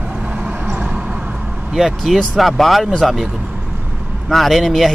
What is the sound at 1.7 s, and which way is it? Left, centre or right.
Speech, centre.